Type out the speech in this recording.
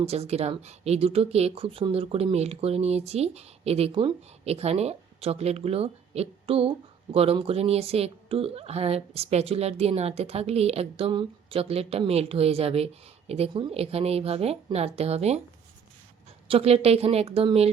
50 গ্রাম। এই দুটোকে খুব সুন্দর করে মেল্ট করে নিয়েছি। এ দেখুন, এখানে চকলেটগুলো একটু গরম করে নিয়ে এসে একটু স্প্যাচুলার দিয়ে নাড়তে থাকলেই একদম চকলেটটা মেল্ট হয়ে যাবে। এ দেখুন, এখানে এইভাবে নাড়তে হবে। চকলেটটা এখানে একদম মেল্ট।